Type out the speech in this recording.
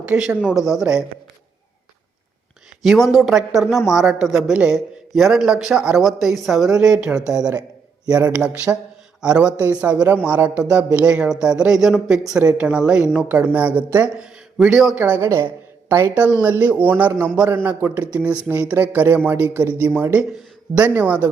Location ನೋಡೋದಾದರೆ, ಈ ಒಂದು ಟ್ರ್ಯಾಕ್ಟರ್ನ ಮಾರಾಟದ ಬೆಲೆ 2,65,000 ರೇಟ್ ಹೇಳ್ತಾ ಇದ್ದಾರೆ. 2,65,000 ಮಾರಾಟದ ಬೆಲೆ ಹೇಳ್ತಾ ಇದ್ದಾರೆ. ಇದೇನು ಫಿಕ್ಸ್ ರೇಟ್ ಏನಲ್ಲ, ಇನ್ನೂ ಕಡಿಮೆ ಆಗುತ್ತೆ. ವಿಡಿಯೋ ಕೆಳಗಡೆ ಟೈಟಲ್ನಲ್ಲಿ ಓನರ್ ನಂಬರನ್ನು ಕೊಟ್ಟಿರ್ತೀನಿ ಸ್ನೇಹಿತರೆ, ಕರೆ ಮಾಡಿ ಖರೀದಿ ಮಾಡಿ. ಧನ್ಯವಾದಗಳು.